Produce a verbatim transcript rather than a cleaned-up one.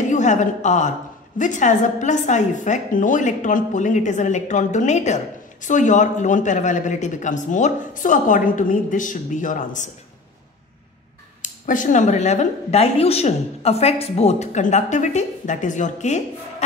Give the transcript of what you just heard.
You have an R, which has a plus I effect, no electron pulling, it is an electron donator. So your lone pair availability becomes more. So according to me, this should be your answer. Question number eleven, dilution affects both conductivity, that is your K,